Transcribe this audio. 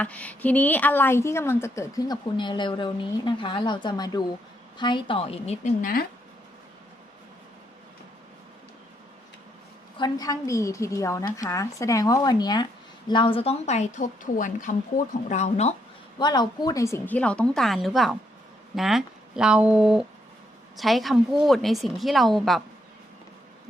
ทีนี้อะไรที่กำลังจะเกิดขึ้นกับคุณในเร็วๆนี้นะคะ เราจะมาดูไพ่ต่ออีกนิดนึงนะ ค่อนข้างดีทีเดียวนะคะ แสดงว่าวันนี้เราจะต้องไปทบทวนคำพูดของเราเนาะว่าเราพูดในสิ่งที่เราต้องการหรือเปล่า นะ เรา ใช้คำพูดในสิ่งที่เราแบบ